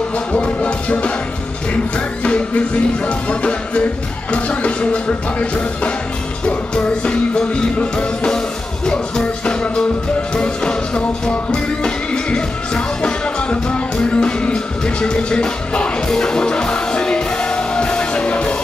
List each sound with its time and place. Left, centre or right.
0.3 s music: left
2.2 s music: left